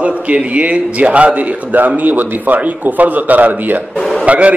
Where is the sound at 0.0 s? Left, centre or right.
Right.